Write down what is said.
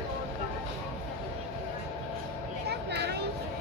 Is that mine?